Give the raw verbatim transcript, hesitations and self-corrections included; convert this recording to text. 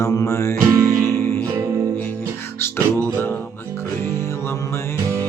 Струнами, крилами.